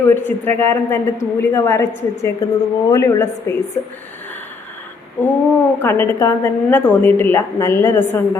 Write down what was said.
ഒരു ചിത്രകാരൻ തന്റെ തൂലിക വരച്ച് വെച്ചേക്കുന്നത് പോലെയുള്ള സ്പേസ്. ഓ, കണ്ണെടുക്കാൻ തന്നെ തോന്നിയിട്ടില്ല. നല്ല രസമുണ്ട്.